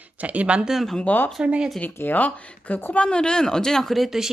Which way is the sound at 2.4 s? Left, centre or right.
Left.